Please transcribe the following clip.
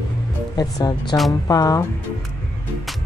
It's a jumper.